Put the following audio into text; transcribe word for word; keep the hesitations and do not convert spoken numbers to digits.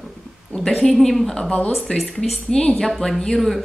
удалением волос, то есть к весне я планирую.